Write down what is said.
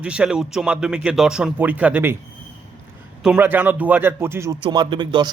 সালে উচ্চ মাধ্যমিকে দর্শন পরীক্ষা দেবে। তোমরা জানো 2025 উচ্চ মাধ্যমিক দর্শন।